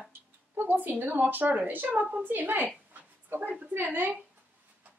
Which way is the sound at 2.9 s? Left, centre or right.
Right.